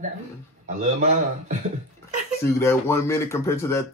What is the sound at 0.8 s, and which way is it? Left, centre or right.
Speech, right.